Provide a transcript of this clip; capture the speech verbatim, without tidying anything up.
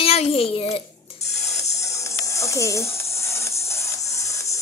I know you hate it. Okay.